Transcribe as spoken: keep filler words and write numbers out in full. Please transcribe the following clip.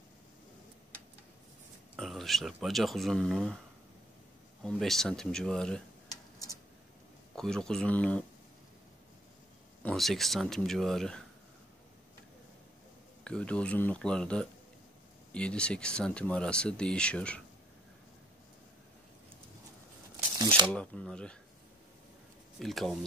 Arkadaşlar bacak uzunluğu on beş santim civarı, kuyruk uzunluğu on sekiz santim civarı, gövde uzunlukları da yedi sekiz santim arası değişiyor. İnşallah bunları ilk avımızda.